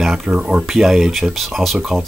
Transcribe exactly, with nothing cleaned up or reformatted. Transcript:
Adapter, or P I A chips, also called